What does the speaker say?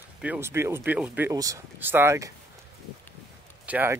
Beetles, Beetles, Beetles, Beetles, Stag, Jag.